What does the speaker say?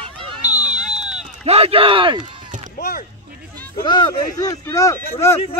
JJ! Mark! Good up, Aces! Good up! Good up! Good